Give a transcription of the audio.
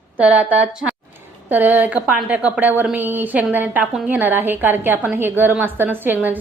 तर आता छान तर एका पांढऱ्या कपड्यावर मी शेंगदाणे टाकून घेणार आहे, कारण की आपण हे गरम असताना शेंगदाण्याचे.